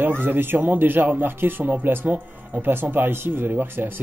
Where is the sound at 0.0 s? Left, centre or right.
Right.